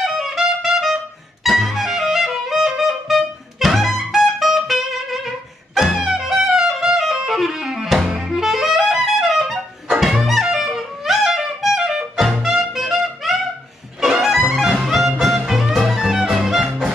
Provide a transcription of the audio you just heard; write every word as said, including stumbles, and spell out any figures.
(no speech)